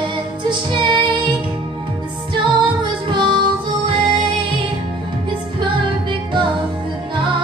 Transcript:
To shake, the stone was rolled away. His perfect love could not.